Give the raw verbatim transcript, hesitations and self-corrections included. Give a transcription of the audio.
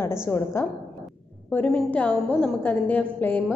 അടച്ചു കൊടുക്കാം. ഒരു മിനിറ്റ് ആകുമ്പോൾ നമുക്കതിന്റെ ഫ്ലെയിം.